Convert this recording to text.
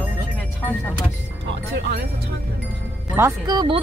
집에 차 한잔 마시자. 아, 안에서 차 한잔 마시자. 마스크 못.